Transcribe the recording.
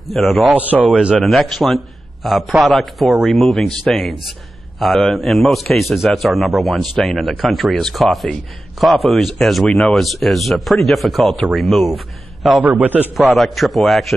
It also is an excellent product for removing stains. In most cases, that's our number one stain in the country is coffee. Coffee, as we know, is pretty difficult to remove. However, with this product, Triple Action,